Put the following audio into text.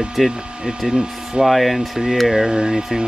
It didn't fly into the air or anything.